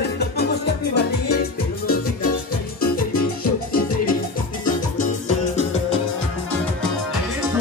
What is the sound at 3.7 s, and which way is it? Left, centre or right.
Music, left.